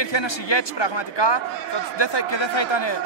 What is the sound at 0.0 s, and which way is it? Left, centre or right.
A man's voice, left.